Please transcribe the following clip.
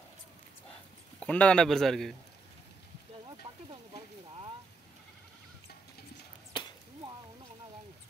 கொண்டா தாண்டா பெருசாக இருக்குது. பக்கத்தில் வந்து பழக்குங்கடா. சும்மா ஒன்றும் பண்ணாதாங்க.